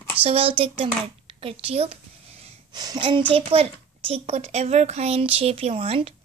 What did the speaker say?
So we'll take the marker tube and take whatever kind shape you want.